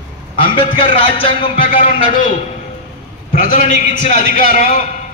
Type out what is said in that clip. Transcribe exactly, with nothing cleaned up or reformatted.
అంబేద్కర్ రాజ్యాంగం ప్రకారం నడు. ప్రజలు నీకు ఇచ్చిన అధికారం.